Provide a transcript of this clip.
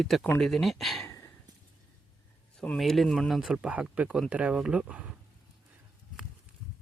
ತಕ್ಕೊಂಡಿದ್ದೀನಿ. So ಮೇಲಿನ ಮಣ್ಣೊಂದು ಸ್ವಲ್ಪ ಹಾಕಬೇಕು ಅಂತಾರೆ ಯಾವಾಗಲೂ.